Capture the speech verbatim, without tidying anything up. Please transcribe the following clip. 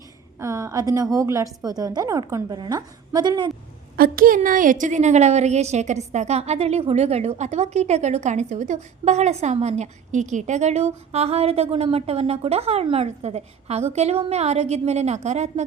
ಅದನ್ನು ಹೋಗಲಾಡಿಸ್ಬೋದು ಅಂತ ನೋಡ್ಕೊಂಡು ಬರೋಣ. ಮೊದಲನೇ, ಅಕ್ಕಿಯನ್ನು ಹೆಚ್ಚು ದಿನಗಳವರೆಗೆ ಶೇಖರಿಸಿದಾಗ ಅದರಲ್ಲಿ ಹುಳುಗಳು ಅಥವಾ ಕೀಟಗಳು ಕಾಣಿಸುವುದು ಬಹಳ ಸಾಮಾನ್ಯ. ಈ ಕೀಟಗಳು ಆಹಾರದ ಗುಣಮಟ್ಟವನ್ನು ಕೂಡ ಹಾಳು ಮಾಡುತ್ತದೆ ಹಾಗೂ ಕೆಲವೊಮ್ಮೆ ಆರೋಗ್ಯದ ಮೇಲೆ ನಕಾರಾತ್ಮಕ.